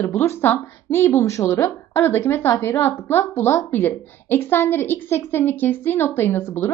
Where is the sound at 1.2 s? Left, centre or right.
Left.